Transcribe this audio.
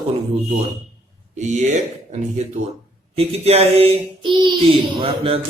कोण घेऊ? दोन, एक आणि हे दोन. हे किती आहे? तीन. मग आपल्याला.